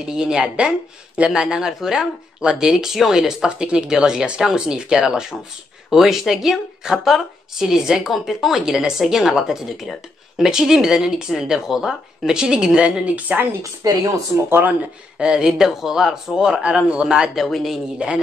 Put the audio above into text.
Iɛeddan, lameɛna ar tura, la direction et le staff technique de la JSK ur sen-yefki ara la chance. U annect-agi, xaṭer c'est les incompétents i yellan ass-agi à la tête de club. Mačči d imdanen i yessnen ddabex uḍar, mačči d imdanen i yesɛan l'expérience meqqren di ddabex uḍar sɣur ara neḍmeɛ ad d-awin ayen yelhan,